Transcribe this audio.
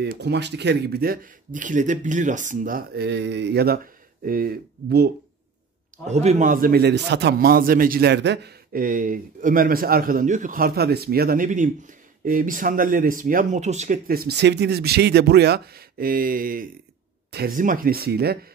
Kumaş diker gibi de dikilebilir aslında. Ya da bu hobi malzemeleri satan malzemecilerde Ömer mesela arkadan diyor ki kartal resmi ya da ne bileyim bir sandalye resmi ya motosiklet resmi, sevdiğiniz bir şeyi de buraya terzi makinesiyle.